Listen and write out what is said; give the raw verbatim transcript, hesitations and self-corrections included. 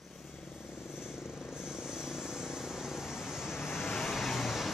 (no speech)